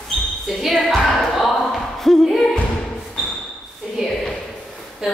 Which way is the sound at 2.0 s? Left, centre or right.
Centre.